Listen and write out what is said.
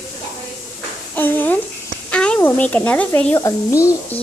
And I will make another video of me